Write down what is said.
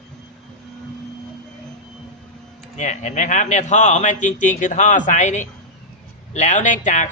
เนี่ยเห็นไหมครับเนี่ยท่อของมันจริงๆคือท่อไซส์นี้ แล้วเนื่องจาก